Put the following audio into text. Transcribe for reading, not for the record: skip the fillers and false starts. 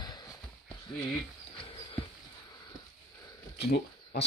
Steve. Do you know, that's